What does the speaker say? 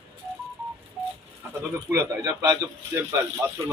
হাতা হবে ফুল হাতা। এটা price same price মাত্র।